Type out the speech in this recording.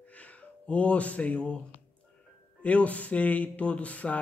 Oh, Senhor, eu sei, todos sabem.